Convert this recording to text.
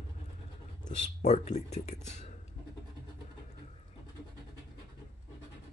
The sparkly tickets.